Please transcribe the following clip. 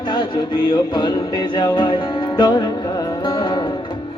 যদিও পাল্টে যাওয়ায় দরকার।